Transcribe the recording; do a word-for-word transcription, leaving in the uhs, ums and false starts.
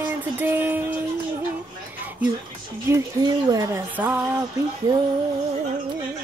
And today, you you hear what I saw.